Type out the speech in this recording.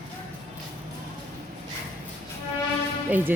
এই যে।